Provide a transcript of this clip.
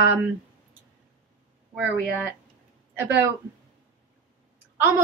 Where are we at? About almost